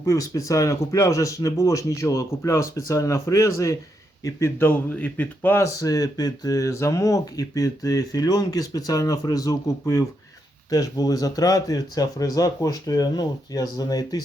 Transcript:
Купив спеціально, купляв вже ж не було ж нічого, купляв спеціально фрези і під паз, і під замок, і під фільонки спеціально фрезу купив. Теж були затрати. Ця фреза коштує, ну, я за неї.